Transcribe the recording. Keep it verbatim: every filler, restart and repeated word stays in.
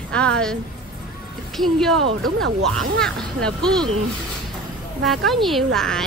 À, Kingo đúng là quảng á, là vương. Và có nhiều loại.